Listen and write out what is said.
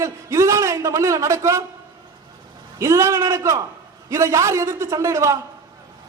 இதுதானே இந்த மண்ணில் நடக்கும், இதுதானே நடக்கும். இதை யார் எதிர்த்து சண்டையிடுவா?